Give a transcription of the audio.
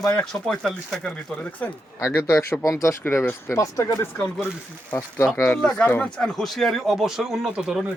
ভাই 145 টাকার ভিতরে দেখছেন। আগে তো 150 করে বেচতেন। 5 টাকা ডিসকাউন্ট করে দিছি। 5 টাকা discount. Abdullah garments and hosiery অবশ্যই উন্নত ধরনের।